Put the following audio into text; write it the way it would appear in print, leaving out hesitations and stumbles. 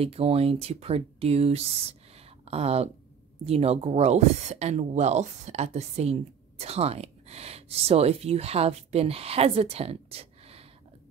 Going to produce, growth and wealth at the same time. So if you have been hesitant